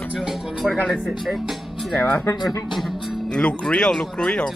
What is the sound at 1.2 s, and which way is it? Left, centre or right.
Speech, centre.